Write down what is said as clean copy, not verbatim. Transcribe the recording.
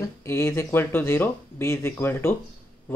A is equal to 0, B is equal to.